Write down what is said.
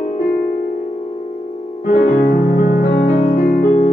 (no speech)